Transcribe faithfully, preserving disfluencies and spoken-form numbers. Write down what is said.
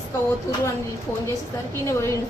తీసుకుపోతుర్రు అని ఫోన్ చేసేసరికి ఈయన పోయిండు.